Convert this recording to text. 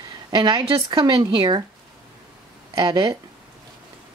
And I just come in here, edit,